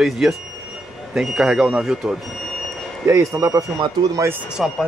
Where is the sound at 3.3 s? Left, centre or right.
Right.